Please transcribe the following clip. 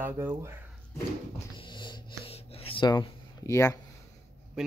Doggo. So, yeah.